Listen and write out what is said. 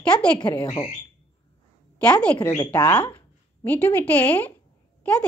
क्या देख रहे हो? क्या देख रहे हो बेटा? मीठू बेटे, क्या?